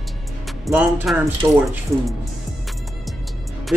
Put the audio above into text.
Long-term storage food.